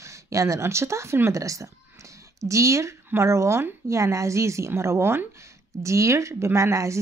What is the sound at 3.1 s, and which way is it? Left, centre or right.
Speech, right.